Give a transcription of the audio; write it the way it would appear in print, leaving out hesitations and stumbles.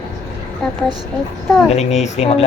Tapos ito. Ang galing ni Isli.